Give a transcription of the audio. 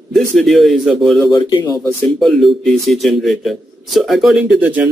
This video is about the working of a simple loop DC generator. So according to the